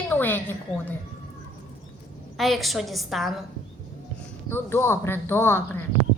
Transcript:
Піду я нікуди. А якщо дістану? Ну добре, добре.